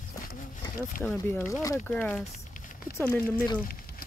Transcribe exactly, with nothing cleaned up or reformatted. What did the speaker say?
That's gonna be a lot of grass. Put some in the middle.